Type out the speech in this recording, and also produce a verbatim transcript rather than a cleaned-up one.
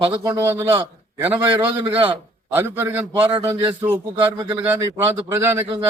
పదకొండు వందల ఎనభై రోజులుగా అలుపెరుగని పోరాటం చేస్తూ ఉక్కు కార్మికులు కానీ, ఈ ప్రాంత ప్రజానికం.